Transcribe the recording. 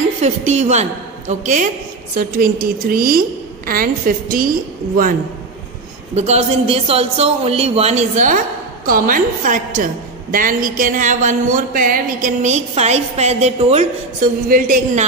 51. Okay, so 23 and 51, because in this also only one is a common factor. Then we can have one more pair. We can make 5 pair, they told. So we will take